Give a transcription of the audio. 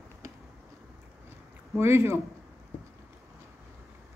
Buenísimo.